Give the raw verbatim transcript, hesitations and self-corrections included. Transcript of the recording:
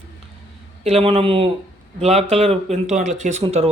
ఇలా మనము black colour పెన్తో అట్లా చేసుకున్న తర్వాత.